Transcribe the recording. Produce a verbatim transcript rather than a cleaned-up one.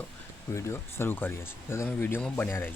Video શરૂ કરીએ છીએ, તો તમે વિડીયોમાં બન્યા રહેજો.